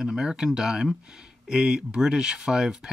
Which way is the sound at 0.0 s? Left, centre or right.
Centre.